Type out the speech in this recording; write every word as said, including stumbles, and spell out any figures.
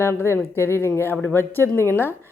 என்னன்றது எனக்கு தெரியலைங்க. அப்படி வச்சுருந்தீங்கன்னா.